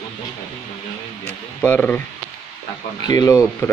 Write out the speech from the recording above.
per kilogram.